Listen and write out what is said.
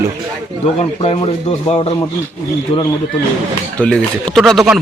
দোকান প্রায় মোটে 10-12টার মতন জলের মধ্যে তলিয়ে গেছে। তলিয়ে গেছে। কতটা দোকান?